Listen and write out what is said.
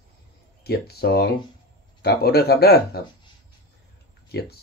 72 กลับเอาเด้อครับเด้อครับ